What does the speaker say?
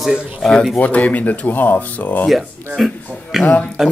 What do you mean, the two halves? Or? Yeah. I